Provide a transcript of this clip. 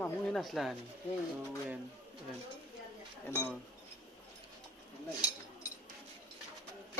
মামু এন আছলা নি? ও, N, N, N.